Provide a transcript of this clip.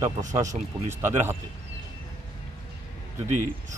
প্রশাসন, পুলিশ তাদের হাতে যদি।